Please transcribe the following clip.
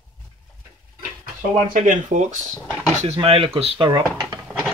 So once again, folks, this is my little stir up.